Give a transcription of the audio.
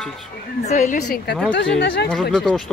Все, Илюшенька, ты тоже нажать хочешь? Может, для того, чтобы